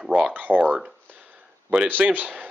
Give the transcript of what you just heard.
Rock hard. But it seems